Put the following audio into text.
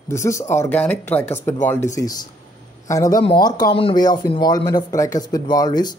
This is organic tricuspid valve disease. Another more common way of involvement of tricuspid valve is